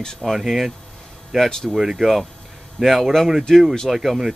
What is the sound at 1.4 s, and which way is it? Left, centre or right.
Speech, left.